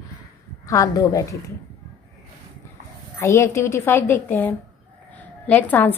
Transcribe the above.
हाथ धो बैठी थी। आइए एक्टिविटी 5 देखते हैं। Let's answer.